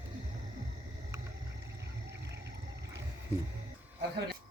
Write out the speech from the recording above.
আর খাবেন?